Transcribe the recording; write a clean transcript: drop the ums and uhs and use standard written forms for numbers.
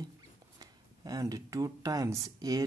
and 2 times A.